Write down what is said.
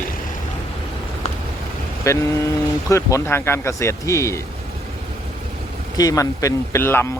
เป็น พืชผลทางการเกษตร ที่มันเป็นลำ